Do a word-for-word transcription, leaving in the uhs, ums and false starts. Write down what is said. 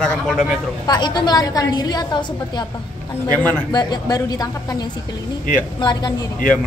Polda Metro. Pak, itu melarikan diri atau seperti apa? Kan baru, Yang mana? Ba- baru ditangkap kan yang sipil ini? Iya. Melarikan diri. Iya.